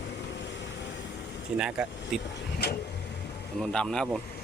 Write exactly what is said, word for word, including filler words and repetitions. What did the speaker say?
ที่นาก็ติด ถนนดำนะครับผม